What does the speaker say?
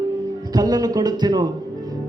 ಕಲ್ಲನ್ನು ಕೊಡುತ್ತೇನೋ?